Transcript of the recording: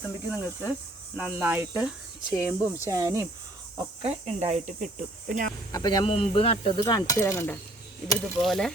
നിങ്ങൾക്ക് നന്നായിട്ട് ചേമ്പും ചേനയും ഒക്കെ ഉണ്ടായിട്ട് കിട്ടും. അപ്പം ഞാൻ മുമ്പ് നട്ടത് കാണിച്ചു തരാൻ കണ്ട, ഇതുപോലെ.